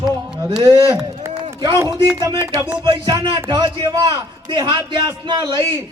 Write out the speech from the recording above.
અરે. ક્યાં સુધી તમે ઢબુ પૈસાના ઢ જેવા દેહાધ્યાસના લઈ.